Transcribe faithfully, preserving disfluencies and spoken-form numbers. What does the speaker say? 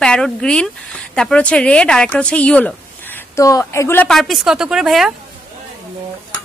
Parrot green, তারপর হচ্ছে red, আর একটা হচ্ছে ইয়েলো। তো এগুলা পার পিস কত করে ভাইয়া?